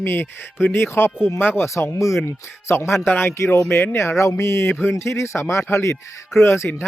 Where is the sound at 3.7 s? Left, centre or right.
Left.